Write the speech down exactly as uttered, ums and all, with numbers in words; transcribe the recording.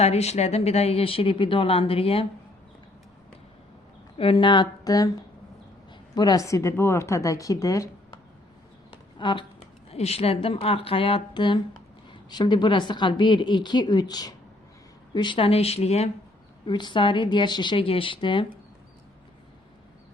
Sarı işledim. Bir de yeşil ipi dolandırayım. Önüne attım. Burasıdır. Bu ortadakidir. Ar işledim. Arkaya attım. Şimdi burası kal. bir, iki, üç. üç tane işleyeyim. üç sarı, diğer şişe geçtim.